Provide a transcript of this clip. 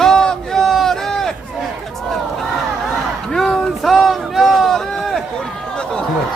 윤석열이! 윤석열이!